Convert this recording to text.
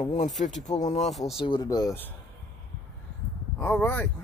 150 pulling off. We'll see what it does. All right.